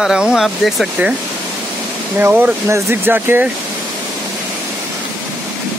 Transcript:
आ रहा हूँ, आप देख सकते हैं। मैं और नज़दीक जाके।